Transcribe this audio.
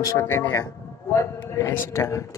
Seperti ini ya. Ini sudah.